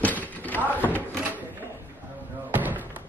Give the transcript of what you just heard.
How did you get in? I don't know.